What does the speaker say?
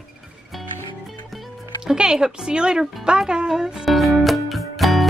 Okay, hope to see you later. Bye, guys.